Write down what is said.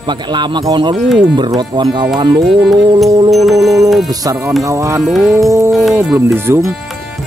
Pakai lama kawan-kawan. Berat kawan-kawan. Lo lo lo lo lo lo lo, besar kawan-kawan. Lo belum di zoom.